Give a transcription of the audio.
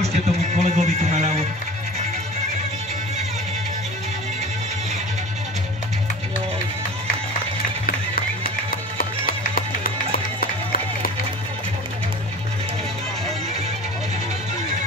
Ešte tomu kolegovi tu naľavo.